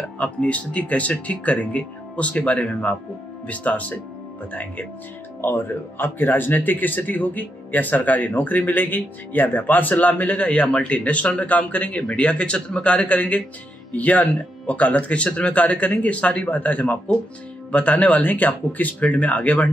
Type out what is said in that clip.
अपनी स्थिति कैसे ठीक करेंगे उसके बारे में हम आपको विस्तार से बताएंगे। और आपकी राजनीतिक स्थिति होगी या सरकारी नौकरी मिलेगी या व्यापार से लाभ मिलेगा या मल्टीनेशनल में काम करेंगे, मीडिया के क्षेत्र में कार्य करेंगे या वकालत के क्षेत्र में कार्य करेंगे, सारी बात आज हम आपको बताने वाले हैं कि आपको किस फील्ड में आगे बढ़ना।